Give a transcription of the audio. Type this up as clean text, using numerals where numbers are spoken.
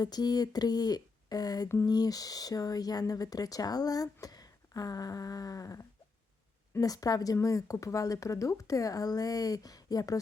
Ті 3 дні, що я не витрачала, насправді ми купували продукти, але я просто.